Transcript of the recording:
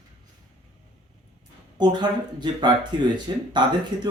কোঠার যে প্রার্থী রয়েছেন তাদের ক্ষেত্রে।